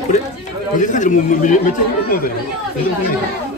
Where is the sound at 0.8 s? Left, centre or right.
Left.